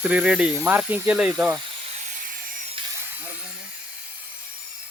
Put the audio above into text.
Ready marking केलं इथं.